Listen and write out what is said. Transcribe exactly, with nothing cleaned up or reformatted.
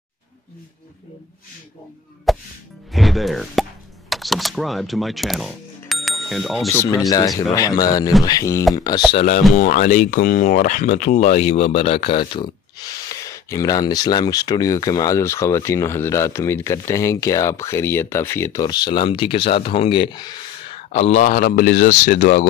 Hey there. Subscribe to my channel. And also press this bell icon. बिस्मिल्लाहिर्रहमानिर्रहीम। अस्सलामु अलैकुम वरहमतुल्लाहि वबरकातुहू। इमरान Islamic studio के मुअज़्ज़िज़ ख़वातीन व हज़रात, उम्मीद करते हैं कि आप खैरियत, आफ़ियत और सलामती के साथ होंगे। अल्लाह रब्बुल इज़्ज़त से दुआ।